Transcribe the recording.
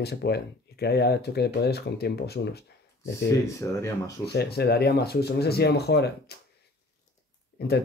Se puedan y que haya choque de poderes con tiempos unos. Es decir, Sí, se daría más uso. Se daría más uso. No sé si a lo mejor entre